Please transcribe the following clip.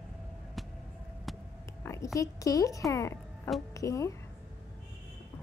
ये केक है, ओके।